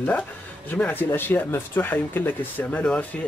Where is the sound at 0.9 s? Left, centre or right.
Left.